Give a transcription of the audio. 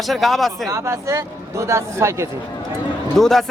গাব আছে? গাব আছে, দুধ আছে 6 কেজি। দুধ আছে।